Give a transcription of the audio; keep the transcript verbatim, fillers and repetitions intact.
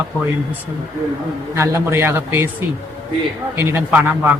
போ என்று சொல்லி நல்ல முறையாக பேசி என்னிடம் பணம் வாங்க.